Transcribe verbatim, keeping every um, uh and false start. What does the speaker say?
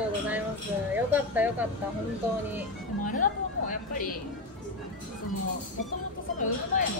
とうございます。よかったよかった、本当に。でもあれだと思う、やっぱりそのもともとその産む前の。